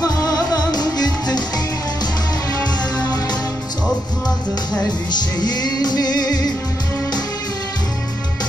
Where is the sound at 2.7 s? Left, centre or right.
Left.